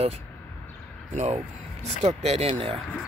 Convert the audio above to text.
You know, stuck that in there.